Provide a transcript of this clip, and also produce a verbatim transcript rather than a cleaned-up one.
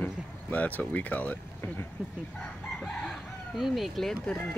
That's what we call it. They make letter.